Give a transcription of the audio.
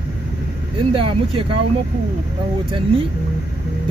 Inda muke kawo muku rahotanni.